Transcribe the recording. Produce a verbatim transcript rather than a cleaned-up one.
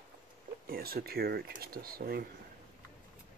Yeah, secure it just the same.